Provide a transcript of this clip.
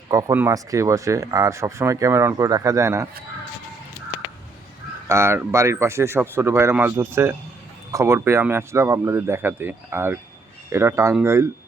কখন মাছ খেয়ে বসে, আর সবসময় ক্যামেরা অন করে রাখা যায় না। আর বাড়ির পাশে সব ছোটো ভাইরা মাছ ধরছে, খবর পেয়ে আমি আসলাম আপনাদের দেখাতে। আর এটা টাঙ্গাইল।